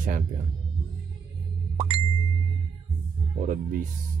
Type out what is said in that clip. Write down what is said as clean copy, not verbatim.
Champion. What a beast.